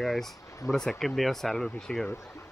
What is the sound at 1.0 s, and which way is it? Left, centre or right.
Speech, centre.